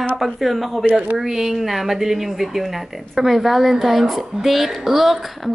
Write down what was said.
Nakapag-film ako without worrying na madilim yung video natin. For my Valentine's date look, I'm